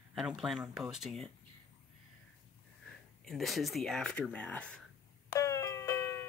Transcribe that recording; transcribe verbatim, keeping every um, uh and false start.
I don't plan on posting it. And this is the aftermath.